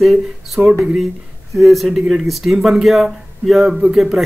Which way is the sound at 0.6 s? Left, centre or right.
Right.